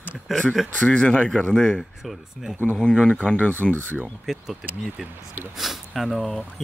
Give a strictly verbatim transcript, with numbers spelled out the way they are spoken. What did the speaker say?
釣りじゃないからね。そうですね。僕の本業に関連するんですよ。ペットって見えてるんですけど、あの。